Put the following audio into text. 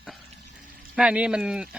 หน้านี้มัน